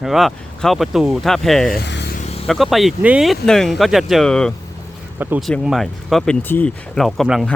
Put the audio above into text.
แล้วก็เข้าประตูท่าแพ แล้วก็ไปอีกนิดหนึ่งก็จะเจอ ประตูเชียงใหม่ ก็เป็นที่เรากำลังหา